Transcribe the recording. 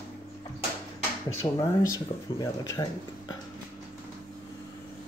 Bristlenose I got from the other tank.